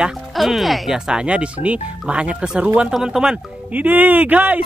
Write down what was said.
Biasanya di sini banyak keseruan teman-teman. Ini guys.